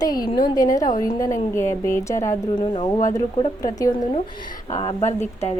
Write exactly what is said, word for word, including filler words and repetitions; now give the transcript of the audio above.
ಇನ್ನೊಂದು ಏನಂದರೆ, ಅವರಿಂದ ನನಗೆ ಬೇಜಾರಾದ್ರೂ ನೋವಾದರೂ ಕೂಡ ಪ್ರತಿಯೊಂದೂ ಬರೆದಿಕ್ತಾಯಿದ್ದೆ.